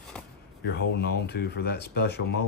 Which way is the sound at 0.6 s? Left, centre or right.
Left.